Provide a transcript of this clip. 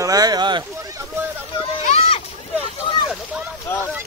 Đấy rồi.